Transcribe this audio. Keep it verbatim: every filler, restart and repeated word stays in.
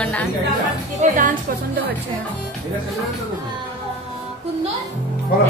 না। ও ডান্স পছন্দ হচ্ছে।